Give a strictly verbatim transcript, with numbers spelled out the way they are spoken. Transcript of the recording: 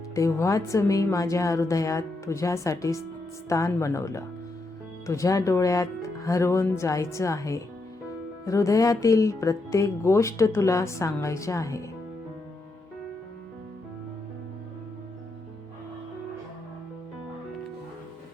तेव्हाच मी माझ्या हृदयात तुझ्यासाठी स्थान बनवलं. तुझ्या डोळ्यात हरवून जायचं आहे. हृदयातील प्रत्येक गोष्ट तुला सांगायची आहे.